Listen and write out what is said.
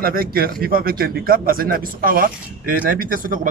Vivant avec handicap bazali na biso awa. Nayebi te soki.